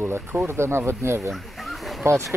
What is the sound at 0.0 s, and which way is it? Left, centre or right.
Speech, right.